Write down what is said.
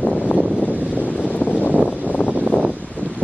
(no speech)